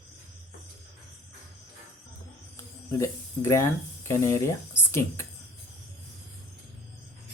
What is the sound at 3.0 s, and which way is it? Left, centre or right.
Speech, centre.